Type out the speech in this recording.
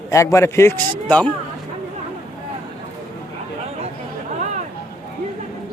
একবারে ফিক্সড দাম।